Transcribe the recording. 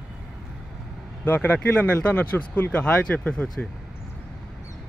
అక్కడ అఖిల్ అన్న వెళ్తాను చూడు స్కూల్కి, హాయ్ చెప్పేసి వచ్చి.